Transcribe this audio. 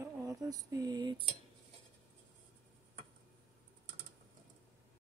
All the seeds.